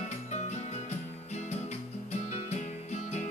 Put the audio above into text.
(no speech)